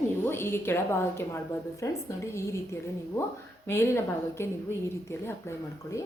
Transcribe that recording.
ನೀವು ಹೀಗೆ ಕೆಳಭಾಗಕ್ಕೆ ಮಾಡಬಾರ್ದು ಫ್ರೆಂಡ್ಸ್. ನೋಡಿ, ಈ ರೀತಿಯಲ್ಲಿ ನೀವು ಮೇಲಿನ ಭಾಗಕ್ಕೆ ನೀವು ಈ ರೀತಿಯಲ್ಲಿ ಅಪ್ಲೈ ಮಾಡ್ಕೊಳ್ಳಿ.